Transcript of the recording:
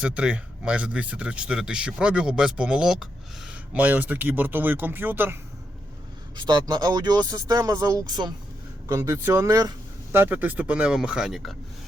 Майже 234 тисячі пробігу, без помилок. Має ось такий бортовий комп'ютер, штатна аудіосистема за AUX, кондиціонер та п'ятиступенева механіка.